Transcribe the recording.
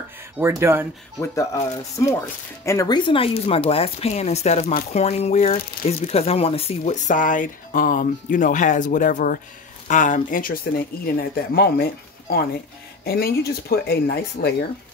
We're done with the s'mores. And the reason I use my glass pan instead of my Corningware is because I want to see what side, you know, has whatever I'm interested in eating at that moment on it. And then you just put a nice layer.